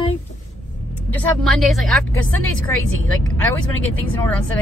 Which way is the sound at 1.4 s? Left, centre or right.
Centre.